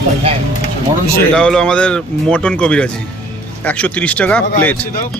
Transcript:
এটা হলো আমাদের মটন কবিরাজি, 130 টাকা প্লেট।